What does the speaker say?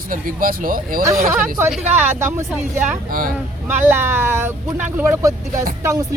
Big boss లో ఎవరు? కొద్దిగా దమ్ము శ్రీజ, మళ్ళా గుండంకులు కూడా కొద్దిగా టంగు.